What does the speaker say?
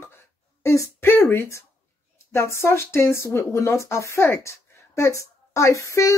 In spirit that such things will not affect. But I feel.